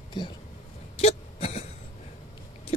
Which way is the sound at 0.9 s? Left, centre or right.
Left.